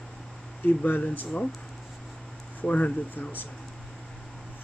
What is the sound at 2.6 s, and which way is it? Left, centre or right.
Speech, left.